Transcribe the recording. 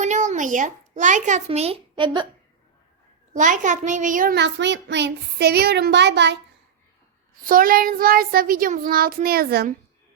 Abone olmayı, like atmayı ve yorum atmayı unutmayın. Seviyorum. Bay bay. Sorularınız varsa videomuzun altına yazın.